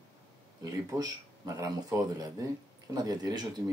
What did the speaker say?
λίπος, να γραμμωθώ δηλαδή και να διατηρήσω τη